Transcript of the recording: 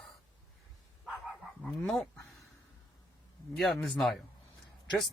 Ну, я не знаю. Чесно.